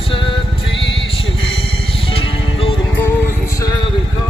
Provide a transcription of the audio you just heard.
Citations, though the boys in Southern.